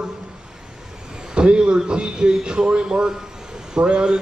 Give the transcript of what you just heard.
Taylor, TJ, Troy, Mark, Brad, and